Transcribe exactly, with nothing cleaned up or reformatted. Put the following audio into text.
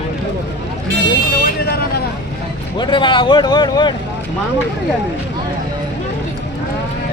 वड रे बाळा, वड वड वड. मामा कुठे गेले?